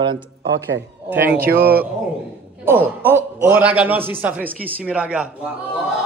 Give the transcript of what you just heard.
Ok, thank you. Oh, raga, no, si sta freschissimi, raga.